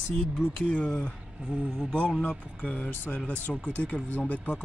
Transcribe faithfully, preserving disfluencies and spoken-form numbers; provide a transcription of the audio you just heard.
Essayez de bloquer euh, vos, vos bornes là pour qu'elles restent sur le côté, qu'elles vous embêtent pas.